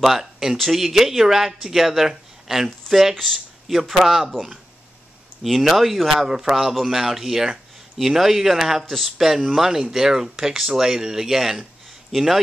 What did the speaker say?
But until you get your act together and fix your problem, you know you have a problem out here. You know you're going to have to spend money. They're pixelated again. You know.